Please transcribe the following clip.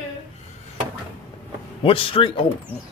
What street? Oh.